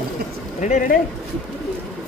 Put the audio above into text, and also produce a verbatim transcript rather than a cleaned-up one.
Ready ready.